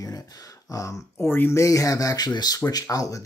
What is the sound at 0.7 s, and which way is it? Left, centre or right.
Speech, left.